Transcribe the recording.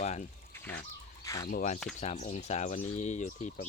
วานนะ เมื่อวาน 13 องศาวันนี้อยู่ที่ประ